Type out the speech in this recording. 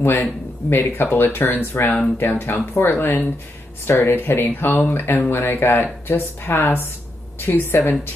Made a couple of turns around downtown Portland, started heading home, and when I got just past 217.